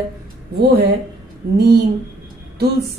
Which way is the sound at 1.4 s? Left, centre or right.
Right.